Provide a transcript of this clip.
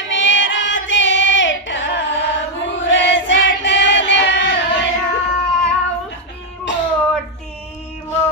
मेरा जेठ बुरसट ल्याया। उसकी मोटी।